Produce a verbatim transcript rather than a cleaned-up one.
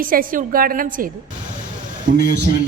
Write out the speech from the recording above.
ശശി ഉദ്ഘാടനം ചെയ്തു. ഉണ്ണിയേശുവിന്റെ.